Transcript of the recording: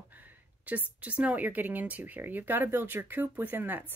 Just know what you're getting into here. You've got to build your coop within that